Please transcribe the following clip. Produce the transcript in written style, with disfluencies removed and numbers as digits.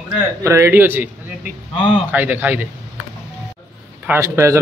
ପୁରା ରେଡ଼ି ଅଛି। ଖାଇଦେ, ଖାଇଦେ। First prize.